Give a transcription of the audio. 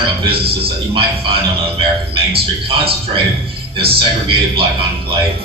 Of businesses that you might find on an American Main Street, concentrated in a segregated black enclave.